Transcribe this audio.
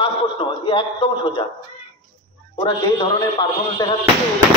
Last প্রশ্ন, একদম সোজা। ওরা যেই ধরনের পারফরমেন্স দেখাচ্ছে।